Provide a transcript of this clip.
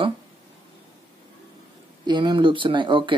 ఏమేమి లూప్స్ ఉన్నాయి? ఓకే.